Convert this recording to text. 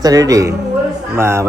Ready? বাবা।